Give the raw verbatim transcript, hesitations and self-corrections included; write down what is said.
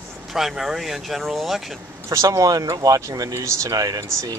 Primary and general election. For someone watching the news tonight and seeing